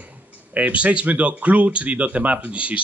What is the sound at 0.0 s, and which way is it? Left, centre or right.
Speech, right.